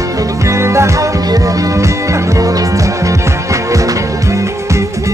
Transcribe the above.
For the feeling that I'm getting, I know this time.